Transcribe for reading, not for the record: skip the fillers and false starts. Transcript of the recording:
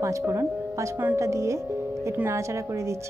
পাঁচফোড়ন। পাঁচফোড়নটা দিয়ে একটু নাড়াচাড়া করে দিচ্ছি।